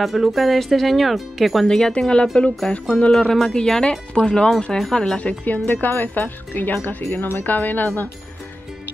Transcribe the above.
La peluca de este señor, que cuando ya tenga la peluca es cuando lo remaquillaré, pues lo vamos a dejar en la sección de cabezas, que ya casi que no me cabe nada.